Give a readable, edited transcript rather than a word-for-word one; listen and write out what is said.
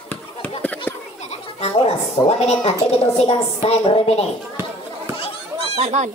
Ang oras, 1 minute and 52 seconds time remaining. Bound, bound.